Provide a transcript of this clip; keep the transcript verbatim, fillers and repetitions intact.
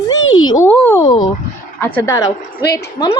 ও আচ্ছা, দাঁড়াও, ওয়েট মাম্মা।